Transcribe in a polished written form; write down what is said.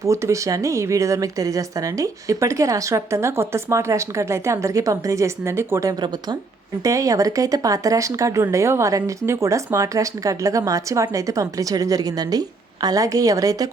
పూర్తి విషయాన్ని ఈ వీడియో ద్వారా మీకు తెలియజేస్తానండి. ఇప్పటికే రాష్ట్ర వ్యాప్తంగా కొత్త స్మార్ట్ రేషన్ కార్డులు అయితే అందరికీ పంపిణీ చేసిందండి కూటమి ప్రభుత్వం. అంటే ఎవరికైతే పాత రేషన్ కార్డు ఉన్నాయో వారన్నింటినీ కూడా స్మార్ట్ రేషన్ కార్డులుగా మార్చి వాటిని అయితే పంపిణీ చేయడం జరిగిందండి. అలాగే ఎవరైతే